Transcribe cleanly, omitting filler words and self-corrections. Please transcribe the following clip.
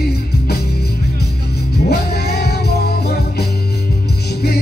What that woman, she.